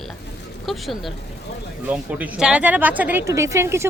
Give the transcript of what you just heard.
খুব সুন্দর। লং কোটি। যারা যারা বাচ্চাদের একটু ডিফারেন্ট কিছু।